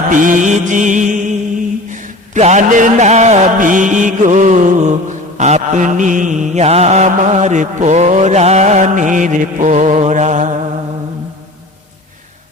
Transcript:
নবীজি, প্রাণের নবী গো, আপনি আমার পরাণের পরাণ।